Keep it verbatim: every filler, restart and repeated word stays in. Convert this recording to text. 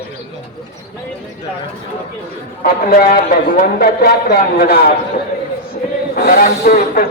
आपल्या भगवंताच्या प्रांगणात सरांचे.